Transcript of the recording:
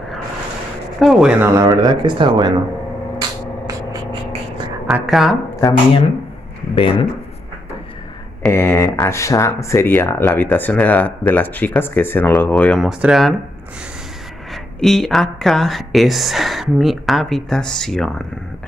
Está bueno, la verdad que está bueno. Acá también ven, allá sería la habitación de las chicas, que se nos los voy a mostrar. Y acá es mi habitación.